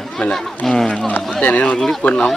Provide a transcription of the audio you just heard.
ແມ່ນແຫຼະ. ແຕ່ນີ້ມັນມີຄົນເອົ